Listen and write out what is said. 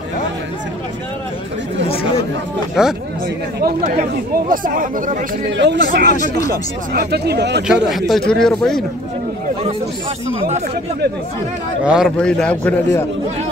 ها؟ شحال حطيتوا لي؟ 40 40 عاوكل عليها.